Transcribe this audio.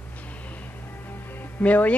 Me voy.